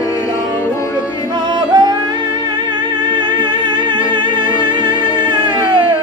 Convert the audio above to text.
La última vez.